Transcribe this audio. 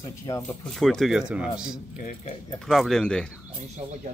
Ki yanında pultu götürməmisiniz. Problem deyil. İnşallah.